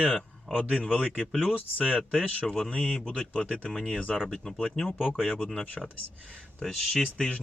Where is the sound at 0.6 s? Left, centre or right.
Left.